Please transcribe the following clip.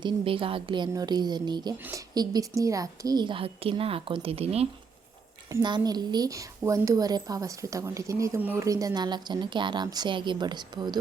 ಬೇಗ ಆಗಲಿ ಅನ್ನೋ ರೀಸನ್ನಿಗೆ. ಈಗ ಬಿಸಿನೀರು ಹಾಕಿ ಈಗ ಅಕ್ಕಿನ ಹಾಕ್ಕೊತಿದ್ದೀನಿ. ನಾನಿಲ್ಲಿ 1.5 ಪಾವಷ್ಟು ತಗೊಂಡಿದ್ದೀನಿ. ಇದು 3ರಿಂದ 4 ಜನಕ್ಕೆ ಆರಾಮ್ಸೆಯಾಗಿ ಬಡಿಸ್ಬೋದು.